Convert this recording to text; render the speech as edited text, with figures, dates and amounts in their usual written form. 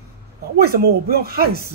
啊，为什么我不用焊死？